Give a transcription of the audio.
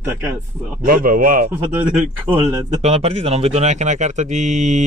Cazzo. Vabbè, wow. Ho fatto vedere il college. Seconda partita non vedo neanche una carta di.